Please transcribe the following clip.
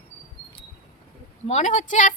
মনে হচ্ছে।